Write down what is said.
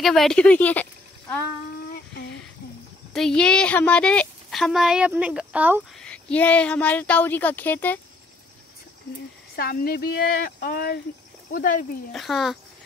के बैठी हुई है। तो ये हमारे अपने गाँव, ये हमारे ताऊ जी का खेत है। सामने भी है और उधर भी है। हाँ।